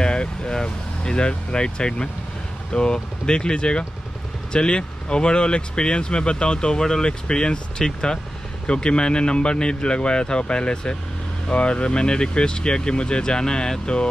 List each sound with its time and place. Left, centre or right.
0.0 s vehicle: left
0.6 s speech: left